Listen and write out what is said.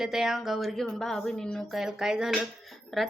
त्या अंगावर घेऊन भावा बहिणींनो, काय काय झालं.